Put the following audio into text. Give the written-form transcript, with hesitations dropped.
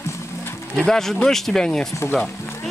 И даже дождь тебя не испугал?